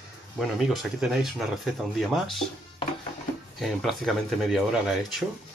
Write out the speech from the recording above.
Bueno amigos, aquí tenéis una receta un día más. En prácticamente media hora la he hecho.